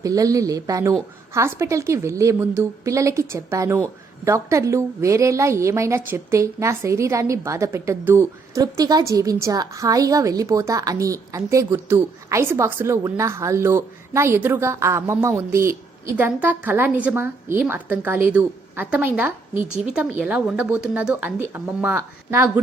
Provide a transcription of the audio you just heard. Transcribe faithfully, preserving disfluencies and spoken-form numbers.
పిల్లల్ని లేపాను. హాస్పిటల్కి వెళ్లే ముందు పిల్లలకి చెప్పాను, డాక్టర్లు వేరేలా ఏమైనా చెప్తే నా శరీరాన్ని బాధ పెట్టొద్దు, తృప్తిగా జీవించా, హాయిగా వెళ్ళిపోతా అని. అంతే గుర్తు. ఐస్ బాక్సులో ఉన్న హాల్లో నా ఎదురుగా ఆ అమ్మమ్మ ఉంది. ఇదంతా కళా నిజమా ఏం అర్థం కాలేదు. అర్థమైందా నీ జీవితం ఎలా ఉండబోతున్నదో అంది అమ్మమ్మ. నా.